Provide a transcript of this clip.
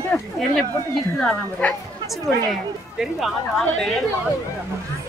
என்னைய போட்டு நிற்குதாலாம். வச்சு போடுவேன்.